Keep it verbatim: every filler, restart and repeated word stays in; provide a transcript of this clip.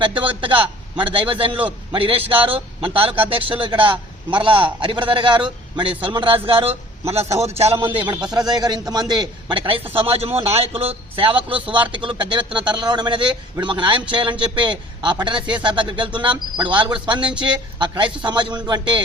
పెద్ద ఎత్తుగా మన దైవజనులు మరి వీరేష్ గారు, మన తాలూకా అధ్యక్షులు ఇక్కడ మరలా హరిబ్రదర్ గారు, మరి సల్మన్ రాజు గారు, మరలా సహోదరు చాలా మంది, మన బసవరాజయ్య గారు, ఇంతమంది మన క్రైస్తవ సమాజము నాయకులు, సేవకులు, సువార్థికులు పెద్ద ఎత్తున తరలిరావడం అనేది ఇప్పుడు మాకు న్యాయం చేయాలని చెప్పి ఆ పట్టణ సిఎస్ఆర్ దగ్గరికి వెళ్తున్నాం. మరి వాళ్ళు కూడా స్పందించి ఆ క్రైస్తవ సమాజం ఉన్నటువంటి.